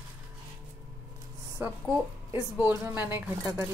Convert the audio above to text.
सबको इस बोल में मैंने इकट्ठा कर।